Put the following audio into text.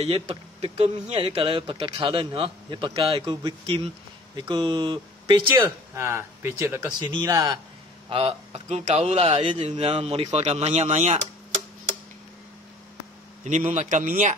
Dia pakai minyak dia kalau pakai current ha, dia pakai itu bikin itu pecel. Ha, pecel dekat sini lah. Aku tahu lah dia jangan modifikan banyak-banyak. Ini memakan minyak.